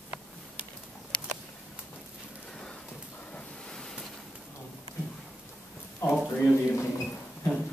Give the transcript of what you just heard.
All three of you.